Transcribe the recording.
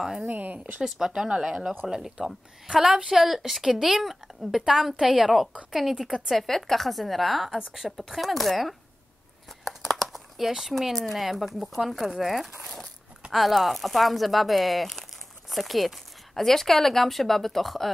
יש לי שפתון עליי, אני לא יכולה לטעום. חלב של שקדים בטעם תה ירוק. קניתי קצפת, ככה זה נראה. אז כשפותחים את זה, יש מין בקבוקון כזה. לא, הפעם זה בא בשקית. אז יש כאלה גם שבא בתוך.